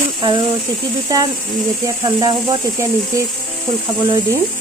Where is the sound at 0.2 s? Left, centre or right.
Right.